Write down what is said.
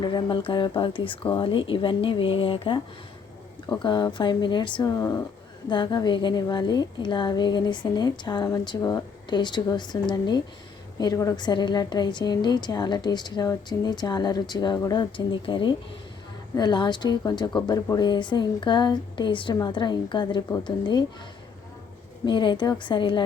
రెమ్మల కరివేపాకు తీసుకోవాలి. ఇవన్నీ వేగాక ఒక 5 మినిట్స్ దాకా వేగనివ్వాలి. ఇలా వేగనిస్తేనే చాలా మంచిగా టేస్ట్గా వస్తుందండి. మీరు కూడా ఒకసారి ఇలా ట్రై చేయండి. చాలా టేస్టీగా వచ్చింది, చాలా రుచిగా కూడా వచ్చింది కర్రీ. లాస్ట్కి కొంచెం కొబ్బరి పొడి వేస్తే ఇంకా టేస్ట్ మాత్రం ఇంకా అదిరిపోతుంది. మీరైతే ఒకసారి ఇలా.